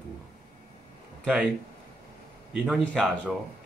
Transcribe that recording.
Ok? In ogni caso,